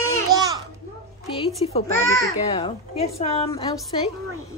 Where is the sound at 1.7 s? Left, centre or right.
Centre.